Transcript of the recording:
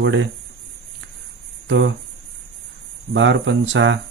વડે. તો 12 પંચા.